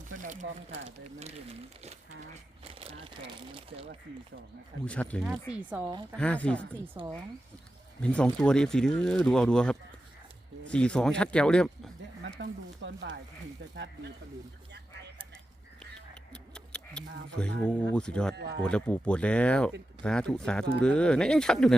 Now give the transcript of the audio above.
เพิ่นเอากล้องถ่ายไปมันเห็น552มันแปลว่า42นะครับ โอ้ชัดเลยเนี่ย 542 5 4 242 เห็นสองตัวดิ FC เด้อดูเอาดูเอาครับ42ชัดแจ๋วเลยครับ เนี่ยมันต้องดูตอนบ่ายถึงจะชัดดีปริน สวยโอ้สุดยอดปวดแล้วปู่ปวดแล้ว สาธุสาธุเด้อเนี่ยยังชัดอยู่เนี่ย